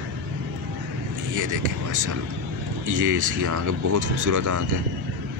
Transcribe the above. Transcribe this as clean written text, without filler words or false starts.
ये देखें माशाअल्लाह, ये इसकी आँख है, बहुत खूबसूरत आँख है।